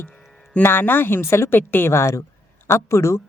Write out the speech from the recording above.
నానా హింసలు పెట్టేవారు. అప్పుడు.